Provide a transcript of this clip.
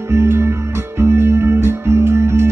(no speech)